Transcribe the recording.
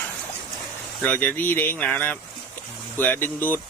เราจะรีเด้งแล้วนะครับ เพื่อดึงดูด